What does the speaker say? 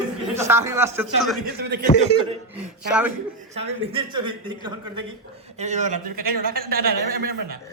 স্বামী আসছে। স্বামী নিজের ছবি দেখে স্বামী। স্বামী নিজের ছবি দেখে গ্রহণ করে দেখি। এবার না, তুমি কাকাই না, না, না, না, না।